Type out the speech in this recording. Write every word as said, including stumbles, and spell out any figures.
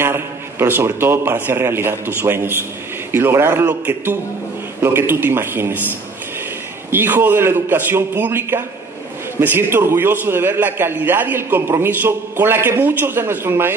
Pero sobre todo para hacer realidad tus sueños y lograr lo que tú, lo que tú te imagines. Hijo de la educación pública, me siento orgulloso de ver la calidad y el compromiso con la que muchos de nuestros maestros